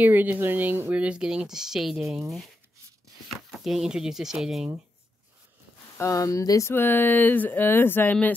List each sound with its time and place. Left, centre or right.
0.0 s speech: right
0.9 s speech: centre
3.3 s chopping: centre
5.9 s speech: left
6.7 s speech: left